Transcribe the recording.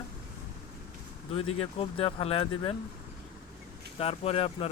দুই দিকে কোপ দেওয়া ফালাইয়া দিবেন। তারপরে আপনারা।